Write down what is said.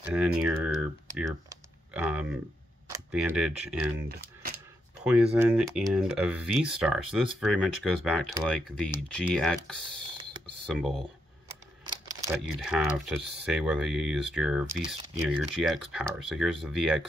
And then your bandage and poison and a VSTAR. So this very much goes back to like the GX symbol that you'd have to say whether you used your V, you know, your GX power. So here's the VX